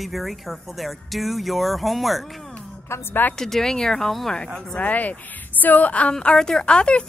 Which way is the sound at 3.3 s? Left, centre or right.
Centre.